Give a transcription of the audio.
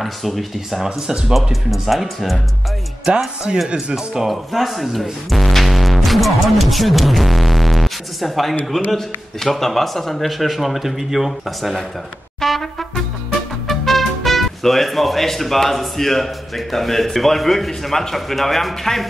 Nicht so richtig sein. Was ist das überhaupt hier für eine Seite? Das hier ist es doch. Das ist es. Jetzt ist der Verein gegründet. Ich glaube, dann war es das an der Stelle schon mal mit dem Video. Lasst ein Like da. So, jetzt mal auf echte Basis hier. Weg damit. Wir wollen wirklich eine Mannschaft gründen, aber wir haben keinen